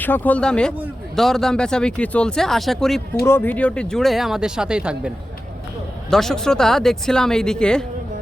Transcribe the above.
সকল দামে দরদাম বেচা বিক্রি চলছে। আশা করি পুরো ভিডিওটি জুড়ে আমাদের সাথেই থাকবেন। দর্শক শ্রোতা, দেখছিলাম এইদিকে।